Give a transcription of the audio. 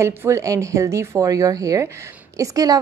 Helpful and healthy for your hair. इसके अलावा।